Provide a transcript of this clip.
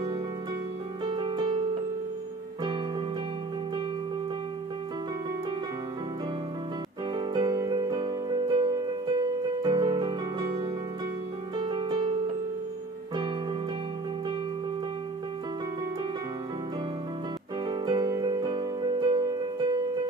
(no speech)